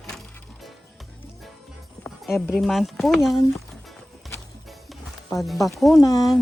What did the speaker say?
Every month po yan. Pagbakuna.